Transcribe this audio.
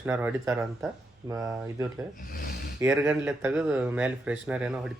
Freshener ಹೊಡಿತಾರಂತ. ಇದ್ರಲ್ಲೇ ಏರ್ಗನ್ಲೆ ತೆಗೆದು ಮೇಲೆ ಫ್ರೆಶ್ನರ್ ಏನೋ ಹೊಡಿತಾರೆ.